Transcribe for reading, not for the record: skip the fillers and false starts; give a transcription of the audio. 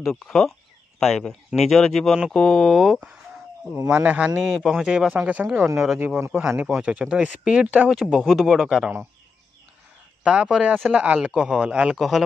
ଦୁଃଖ ପାଇବେ। ନିଜର ଜୀବନକୁ ମାନେ ହାନି ପହଞ୍ଚେଇବା ସଙ୍ଗେ ସଙ୍ଗେ ଅନ୍ୟର ଜୀବନକୁ ହାନି ପହଞ୍ଚଉଛନ୍ତି। ତେଣୁ ସ୍ପିଡ଼ଟା ହେଉଛି ବହୁତ ବଡ଼ କାରଣ। ତାପରେ ଆସିଲା ଆଲକୋହଲ। ଆଲକୋହଲ।